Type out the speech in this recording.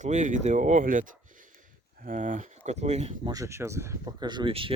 Котли, відеоогляд. Котли, може, зараз покажу ще.